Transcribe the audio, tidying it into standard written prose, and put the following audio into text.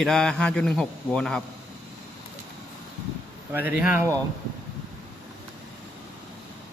ได้ 5.16 โวลต์นะครับ ต่อไปเซตที่ 5 ครับผม